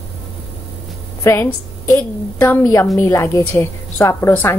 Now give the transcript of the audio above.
Friends, એકદમ yummy લાગે છે. સો આપણો સાંજ.